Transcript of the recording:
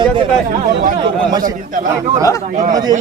त्याला.